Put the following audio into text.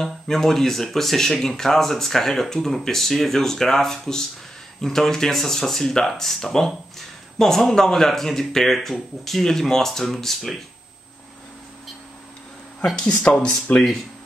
memoriza. Depois você chega em casa, descarrega tudo no PC, vê os gráficos. Então ele tem essas facilidades, tá bom? Bom, vamos dar uma olhadinha de perto o que ele mostra no display. Aqui está o display.